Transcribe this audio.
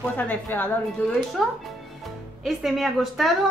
Cosas de fregador y todo eso. Este me ha gustado.